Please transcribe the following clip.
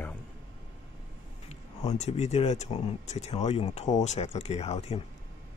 焊接呢啲呢，仲直情可以用拖石嘅技巧添。